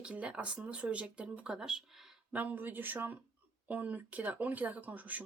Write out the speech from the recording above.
Şekilde aslında söyleyeceklerim bu kadar. Ben bu video şu an 12 dakika konuşmuşum.